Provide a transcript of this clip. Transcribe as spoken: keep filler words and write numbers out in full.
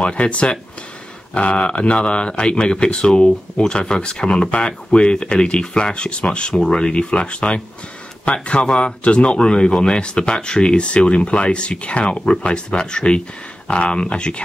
Wired headset. Uh, another eight megapixel autofocus camera on the back with L E D flash. It's much smaller L E D flash though. Back cover does not remove on this. The battery is sealed in place. You cannot replace the battery um, as you can.